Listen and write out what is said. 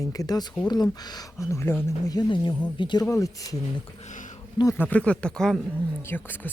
Да, з горлом. А ну глянемо, є на нього. Відірвали цінник. Ну, от, наприклад, така, як сказати,